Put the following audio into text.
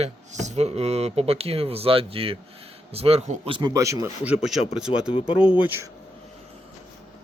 По боків, ззаді, зверху. Ось ми бачимо, вже почав працювати випаровувач.